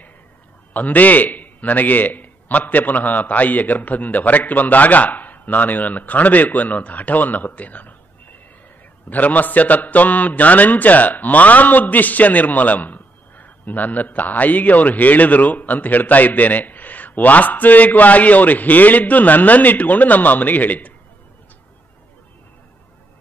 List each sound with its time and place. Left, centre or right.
0.7 s a man's voice: left